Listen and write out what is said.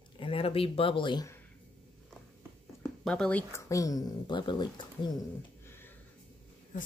And that'll be bubbly. Bubbly clean, bubbly clean.